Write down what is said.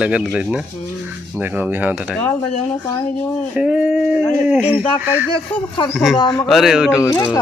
लगत रही ना। देखो अभी हाथ हटा। काल बजाना साही जो इंदा कर दे खूब खदखदा। अरे उठो उठो।